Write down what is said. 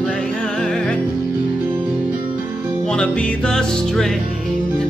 Player, wanna be the string.